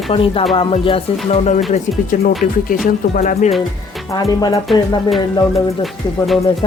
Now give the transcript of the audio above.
आयकॉनही दाबा, म्हणजे असेच नवनवीन रेसिपीचे नोटिफिकेशन तुम्हाला मिळेल आणि मला प्रेरणा मिळेल नवनवीन रेसिपी बनवण्यासाठी.